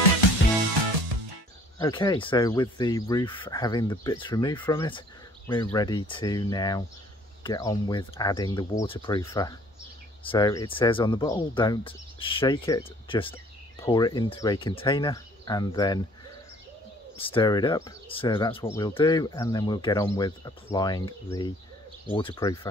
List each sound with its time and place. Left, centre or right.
1.8 s speech: centre